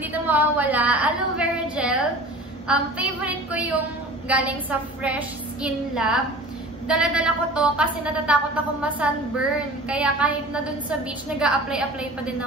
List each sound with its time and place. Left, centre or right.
0.0 s a woman's voice: centre